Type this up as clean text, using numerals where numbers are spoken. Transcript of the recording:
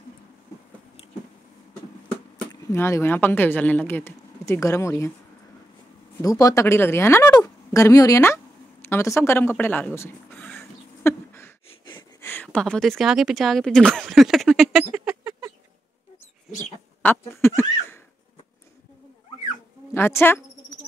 यहाँ देखो, यहाँ पंखे भी चलने लग गए थे, इतनी गर्म हो रही है, धूप बहुत तगड़ी लग रही है ना नोटू, गर्मी हो रही है ना। हमें तो सब गर्म कपड़े ला रहे हो उसे। पापा तो इसके आगे पीछे आगे पीछे घूमने लग रहे हैं। आप अच्छा।